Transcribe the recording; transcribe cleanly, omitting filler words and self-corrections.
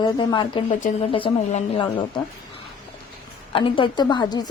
ते मार्केट बचत गटाच्या महिलांनी लावलं होतं आणि त्याचं भाजीचं.